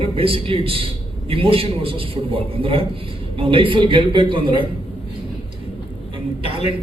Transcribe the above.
Basically, it's emotion versus football. ಅಂದ್ರೆ ನಾವು ಲೈಫಲ್ಲಿ ಗೆಲ್ಲಬೇಕು ಅಂದ್ರೆ ನಮ್ಮ ಟ್ಯಾಲೆಂಟ್.